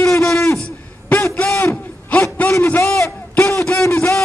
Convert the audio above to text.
Ederiz. Bizler haklarımıza, geleceğimize.